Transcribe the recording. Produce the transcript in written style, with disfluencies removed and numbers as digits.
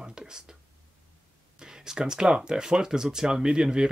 Ist. Ist ganz klar, der Erfolg der sozialen Medien wäre